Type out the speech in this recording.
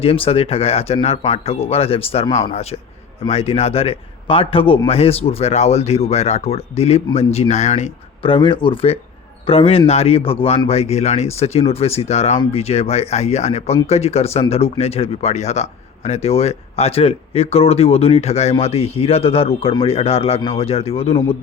James સાથે ઠગાઈ આચરનાર પાંચ ઠગો વરાછા વિસ્તારમાં આવનાર છે. એ માહિતીના આધારે પાંચ ઠગો મહેશ ઉર્ફે રાવલ ધીરુભાઈ રાઠોડ, દિલીપ મંજી નાયાણી, પ્રવીણ ઉર્ફે પ્રવીણ નારી ભગવાનભાઈ ઘેલાણી, સચિન ઉર્ફે સીતારામ વિજયભાઈ આહિયા અને પંકજ કરસન ધડુકને ઝડપી પાડ્યા હતા અને તેઓએ આચરેલ 1 કરોડથી વધુની ઠગાઈમાંથી હીરા તથા રોકડ મળી 18,09,000થી વધુનો મુદ્દા.